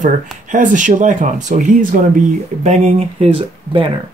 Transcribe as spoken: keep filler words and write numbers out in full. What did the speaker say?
Has the shield icon, so he's gonna be banging his banner.